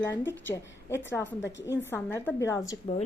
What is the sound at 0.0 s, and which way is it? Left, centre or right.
Speech, centre.